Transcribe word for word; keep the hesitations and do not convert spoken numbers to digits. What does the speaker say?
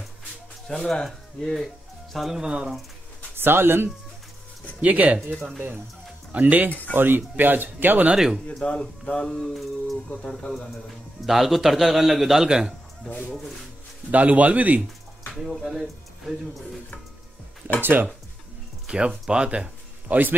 चल रहा है, ये सालन बना रहा हूँ। सालन? ये क्या है? ये तो अंडे हैं। अंडे और ये प्याज। क्या बना रहे हो? ये दाल, दाल को तड़का लगाने लगा। दाल को तड़का लगाने लगे हो? दाल कहाँ है? दाल वो पड़ी है। दाल उबाल भी दी? नहीं, वो पहले फ्रिज में पड़ी हुई थी। अच्छा, क्या बात है। और इसमें।